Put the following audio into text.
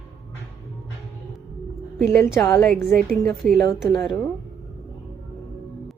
పిల్లలు చాలా ఎగ్జైటింగ్గా ఫీల్ అవుతున్నారు.